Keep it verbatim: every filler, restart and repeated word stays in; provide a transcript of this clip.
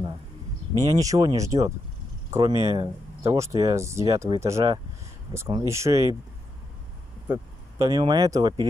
Меня ничего не ждет, кроме того, что я с девятого этажа. Еще и помимо этого перед